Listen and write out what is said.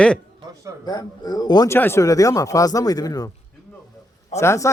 Ben 10 çay söyledik ama fazla mıydı bilmiyorum. Sen.